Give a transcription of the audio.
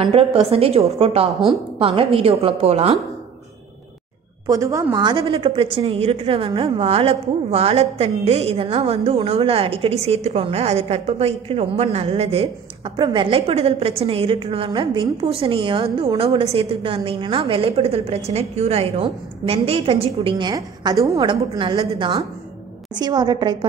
100% work out ஆகும். வாங்க வீடியோக்குள்ளே போகலாம். பொதுவாக மாதவிலக்கு பிரச்சனை இருக்கிறவங்க வாழைப்பூ, வாழைத்தண்டு இதெல்லாம் வந்து உணவில் அடிக்கடி சேர்த்துக்கோங்க. அது கர்ப்பப்பைக்கு ரொம்ப நல்லது. அப்புறம் வெள்ளைப்படுதல் பிரச்சனை இருக்கிறவங்க வெண்பூசணியை வந்து உணவில் சேர்த்துக்கிட்டு வந்தீங்கன்னா வெள்ளைப்படுதல் பிரச்சனை க்யூர் ஆயிரும். வெந்தய கஞ்சி குடிங்க, அதுவும் உடம்புக்கு நல்லது தான். Water try.